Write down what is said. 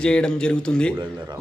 చేయడం జరుగుతుంది.